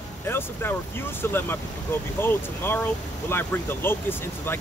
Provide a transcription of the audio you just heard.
Else if thou refuse to let my people go, behold, tomorrow will I bring the locusts into thy